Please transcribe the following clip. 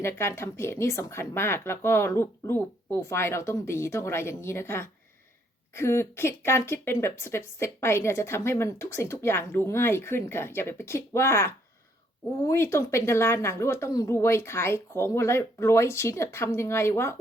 ในการทำเพจนี่สำคัญมาก แล้วก็รูปโปรไฟล์เราต้องดีต้องอะไรอย่างนี้นะคะ คือการคิดเป็นแบบ step step ไปเนี่ยจะทำให้มันทุกสิ่งทุกอย่างดูง่ายขึ้นค่ะ อย่าไปคิดว่า อุ้ยต้องเป็นดาราหนังหรือว่าต้องรวยขายของวันละ100ชิ้นทำยังไงวะ